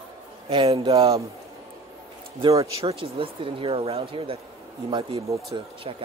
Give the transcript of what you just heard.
And there are churches listed in here around here that you might be able to check